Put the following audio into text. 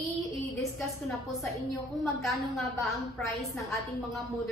I-discuss ko na po sa inyo kung magkano nga ba ang price ng ating mga modern